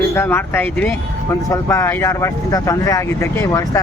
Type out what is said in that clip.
ಮಾಡ್ತಾ ಇದ್ವಿ. ಒಂದು ಸ್ವಲ್ಪ 5-6 ವರ್ಷದಿಂದ ತೊಂದರೆ ಆಗಿದ್ದಕ್ಕೆ ಈ ವರ್ಷ.